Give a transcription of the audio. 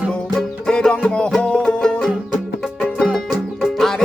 এ Rangmahal.